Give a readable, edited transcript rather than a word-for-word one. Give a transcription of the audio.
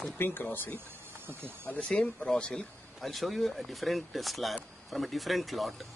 Pink raw silk. Okay. On the same raw silk, I'll show you a different slab from a different lot.